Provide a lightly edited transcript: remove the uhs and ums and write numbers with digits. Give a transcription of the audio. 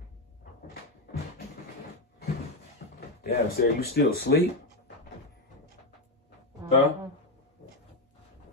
Damn, Sarah, you still asleep? Huh?